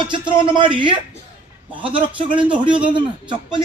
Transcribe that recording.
ಚಿತ್ರವನ್ನು ಮಾಡಿ ಪಾದರಕ್ಷೆಗಳಿಂದ ಹೊಡೆಯೋದು, ಅದನ್ನ ಚಪ್ಪಲಿ.